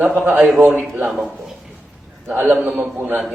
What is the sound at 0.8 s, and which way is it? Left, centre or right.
Speech, right.